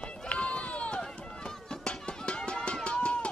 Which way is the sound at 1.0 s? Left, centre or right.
Centre.